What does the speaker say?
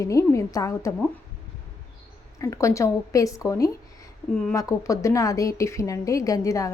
మేము తాగుతాము. అంటే కొంచెం ఉప్పు వేసుకొని మాకు పొద్దున అదే టిఫిన్ అండి, గంజి తాగ.